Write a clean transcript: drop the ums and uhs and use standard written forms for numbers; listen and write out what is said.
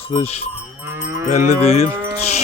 Hiç belli değil.